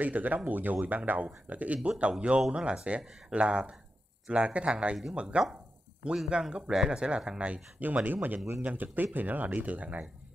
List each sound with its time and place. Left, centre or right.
0.0 s speech: right
3.0 s speech: centre
3.3 s speech: right
6.1 s speech: centre; by 10.0 s right